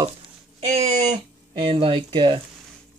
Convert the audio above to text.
And like,